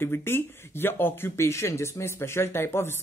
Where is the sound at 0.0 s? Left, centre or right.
Left.